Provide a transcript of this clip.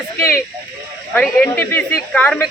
మరి ఎన్టీపీసీ కార్మిక.